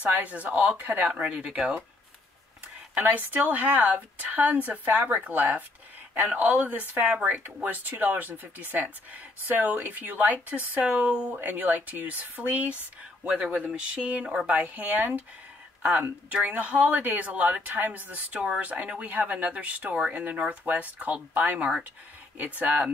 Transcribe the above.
Sizes all cut out and ready to go. And I still have tons of fabric left, and all of this fabric was $2.50. So if you like to sew and you like to use fleece, whether with a machine or by hand, during the holidays, a lot of times the stores, I know we have another store in the Northwest called Bi-Mart. It's